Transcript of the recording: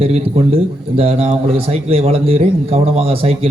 தெரிவித்துக் கொண்டு இந்த நான் உங்களுக்கு சைக்கிளை வழங்குகிறேன். கவனமாக சைக்கிள்.